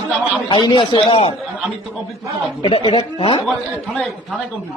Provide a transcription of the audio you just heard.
আইনে আছে এটা। আমি তো কমপ্লিট করতে পারবো। এটা এটা হ্যাঁ। এবার থানায় কমপ্লিট।